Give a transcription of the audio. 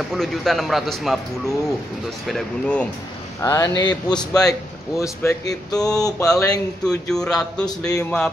10.650.000 untuk sepeda gunung. Ini pushbike. Pushbike itu paling 750.